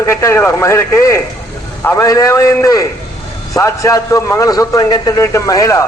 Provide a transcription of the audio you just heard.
కట్టాడు కదా ఒక మహిళకి. ఆ మహిళ ఏమైంది? సాక్షాత్తు మంగళసూత్రం కట్టినటువంటి మహిళ.